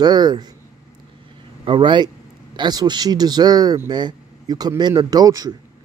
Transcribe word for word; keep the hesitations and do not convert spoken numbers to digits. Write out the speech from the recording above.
Deserve. All right? That's what she deserved, man. You commit adultery.